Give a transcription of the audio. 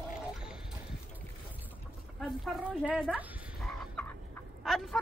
هاد الفروج هذا.